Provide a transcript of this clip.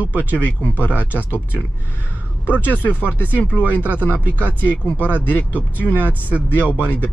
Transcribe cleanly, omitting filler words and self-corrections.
După ce vei cumpăra această opțiune. Procesul e foarte simplu, ai intrat în aplicație, ai cumpărat direct opțiunea, ți se iau banii de